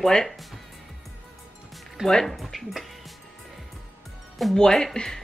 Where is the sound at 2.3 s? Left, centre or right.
Centre.